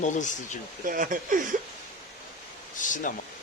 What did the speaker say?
Olursun çünkü. Sinema.